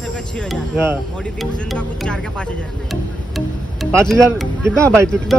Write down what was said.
का 6000। हाँ। मॉडिफिकेशन का कुछ 4 का 5000। 5000 कितना भाई, तू कितना?